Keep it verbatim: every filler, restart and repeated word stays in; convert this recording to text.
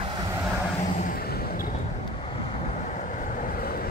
(no speech)